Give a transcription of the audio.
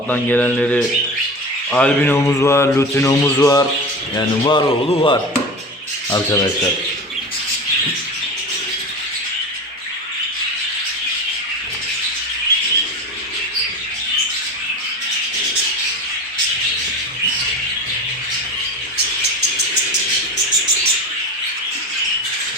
Gelenleri albinomuz var, lutinomuz var. Yani var oğlu var arkadaşlar.